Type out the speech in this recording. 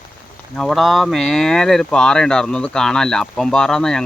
അവിടെ മേലെ ഒരു പാറ ഉണ്ടായിരുന്നു, അത് കാണാനില്ല. അപ്പം പാറ എന്നാ ഞങ്ങൾ.